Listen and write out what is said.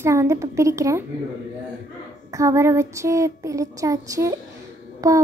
நான் வந்து இப்போ பிரிக்கிறேன். கவரை வச்சு பிரிச்சாச்சு. இப்போ.